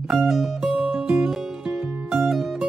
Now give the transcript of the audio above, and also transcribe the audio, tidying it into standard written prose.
(no speech)